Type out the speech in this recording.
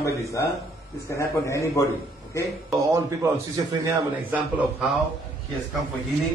This, huh? This can happen to anybody, okay? So all people on schizophrenia, I'm an example of how he has come for healing.